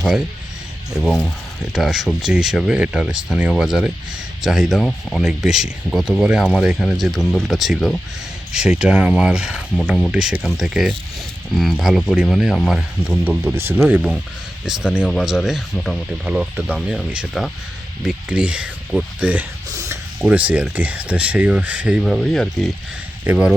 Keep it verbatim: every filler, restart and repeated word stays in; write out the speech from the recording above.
হয় এবং এটা সবজি হিসাবে এটার স্থানীয় বাজারে চাহিদাও অনেক বেশি। গতবারে আমার এখানে যে ধুন্দুলটা ছিল সেইটা আমার মোটামুটি সেখান থেকে ভালো পরিমাণে আমার ধুন্দুল ধরেছিল এবং স্থানীয় বাজারে মোটামুটি ভালো একটা দামে আমি সেটা বিক্রি করতে করেছি আর কি। তো সেই সেইভাবেই আর কি এবারও।